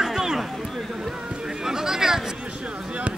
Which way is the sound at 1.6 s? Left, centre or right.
Centre.